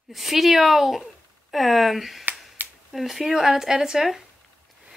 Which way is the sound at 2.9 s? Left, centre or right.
Centre.